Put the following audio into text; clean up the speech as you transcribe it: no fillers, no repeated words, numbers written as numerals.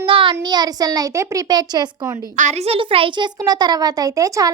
అన్ని అరిసెలను అయితే ప్రిపేర్ చేసుకోండి. అరిసెలు ఫ్రై చేసుకున్న తర్వాత అయితే చాలా